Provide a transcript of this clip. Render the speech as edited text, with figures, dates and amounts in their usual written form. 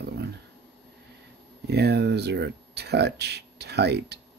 Another one. Yeah, those are a touch tight.